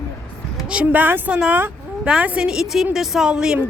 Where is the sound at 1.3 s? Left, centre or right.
Centre.